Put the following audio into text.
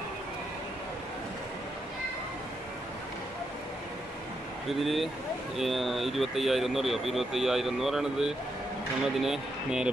ഇതിൽ 25,000 എന്ന് പറയും. അപ്പോൾ 25,000 എന്ന് പറയണത് നമ്മതിനെ നേരെ.